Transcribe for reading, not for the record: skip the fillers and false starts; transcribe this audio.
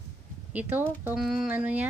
Ito, kung ano niya.